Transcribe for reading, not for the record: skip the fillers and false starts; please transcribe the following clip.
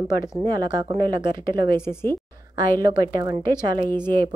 పడుతుంది. అలా కాకుండా ఇలా గరిటెలో వేసేసి ఆయిల్లో పెట్టామంటే చాలా ఈజీ అయిపోతుంది.